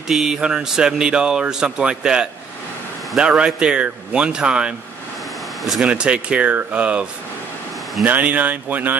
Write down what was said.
$170, something like that. That right there, one time, is going to take care of 99.9%